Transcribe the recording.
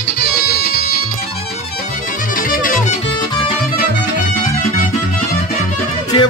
Ce